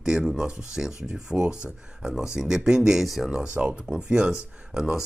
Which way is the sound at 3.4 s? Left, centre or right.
Right.